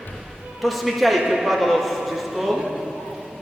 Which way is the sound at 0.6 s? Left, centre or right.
Centre.